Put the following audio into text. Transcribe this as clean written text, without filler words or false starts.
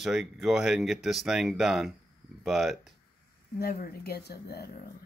So he could go ahead and get this thing done, but never gets up that early.